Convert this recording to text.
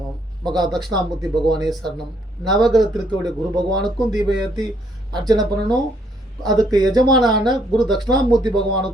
மகா தட்சிணாமூர்த்தி பகவானே சரணம். நவகிரகத்தில் இருக்கக்கூடிய குரு பகவானுக்கும் தீபம் ஏற்றி அர்ச்சனை பண்ணணும். அதுக்கு எஜமானான குரு தட்சிணாமூர்த்தி பகவானுக்கும்.